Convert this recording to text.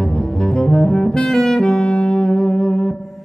(no speech)